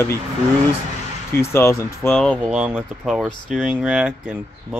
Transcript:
Chevy Cruze 2012, along with the power steering rack and